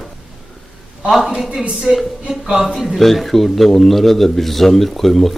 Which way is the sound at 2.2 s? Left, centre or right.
Right.